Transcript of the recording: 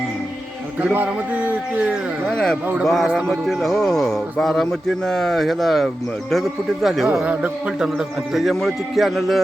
काल बारामती ते नाही नाही, बारामतीला, हो हो, बारामतीनं ह्याला ढगफुटीत झाले हो. फलटण. आणि त्याच्यामुळे ती कॅनल.